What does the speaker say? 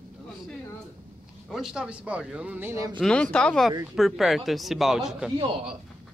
Eu não sei nada. Onde tava esse balde? Eu nem lembro. Não tava por perto esse balde, cara. Aqui, ó.